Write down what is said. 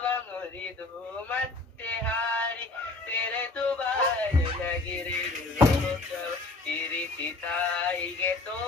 ಮುರಿದು ಮತ್ತೆ ಹಾರಿ ತೆರೆದು ಬಾಯೊಳಗಿರೆಡು ಲೋಕವ ಇರಿಸಿ ತಾಯಿಗೆ.